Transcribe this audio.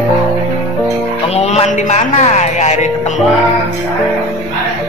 Pengumuman di mana ya akhirnya ketemu.